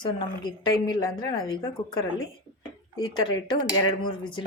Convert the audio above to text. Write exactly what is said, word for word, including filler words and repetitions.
So ನಮಗೆ time ಇಲ್ಲ ಅಂದರೆ ನಾವೀಗ ಕುಕ್ಕರಲ್ಲಿ ಈ ಥರ ಇಟ್ಟು ಒಂದು ಎರಡು ಮೂರು ವಿಸಿಲ್.